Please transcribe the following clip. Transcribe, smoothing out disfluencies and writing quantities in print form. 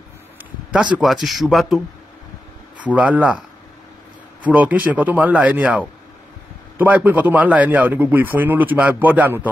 Tásìkò àti ṣu bá tó, fùrà là. Fùrọ̀ kì í ṣe nǹkan tó máa ń là anyhow. Tó bá yẹ pé nǹkan tó máa ń là anyhow ní, gbogbo ìfun inú ló ti máa bọ́ dànù tán.